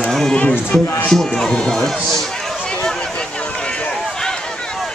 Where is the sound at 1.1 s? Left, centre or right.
Centre.